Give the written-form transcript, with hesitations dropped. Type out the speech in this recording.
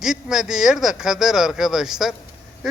Gitmediği yer de kader arkadaşlar.